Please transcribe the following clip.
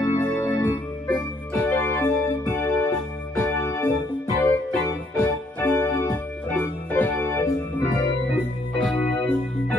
(no speech)